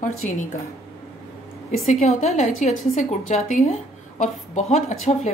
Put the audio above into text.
और चीनी का। इससे क्या होता है, इलायची अच्छे से कुट जाती है और बहुत अच्छा फ्लेवर।